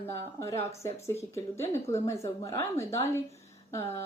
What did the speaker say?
Реакція психіки людини, коли ми завмираємо і далі.